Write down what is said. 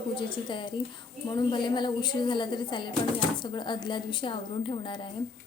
पूजेची तयारी, म्हणून भले मला उशीर झाला तरी चालेल, पण मी आज सगळं आदल्या दिवशी आवरून ठेवणार आहे.